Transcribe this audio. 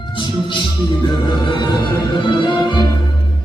적시는.